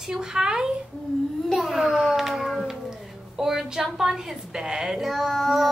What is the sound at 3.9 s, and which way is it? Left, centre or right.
Speech, centre.